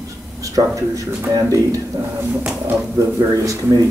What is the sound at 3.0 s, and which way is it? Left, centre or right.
Speech, right.